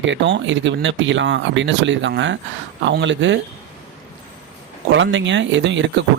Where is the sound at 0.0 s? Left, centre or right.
Right.